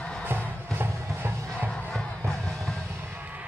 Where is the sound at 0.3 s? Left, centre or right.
Right.